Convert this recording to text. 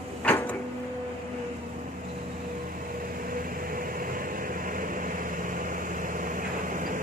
(no speech)